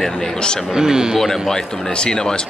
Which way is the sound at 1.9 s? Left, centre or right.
Centre.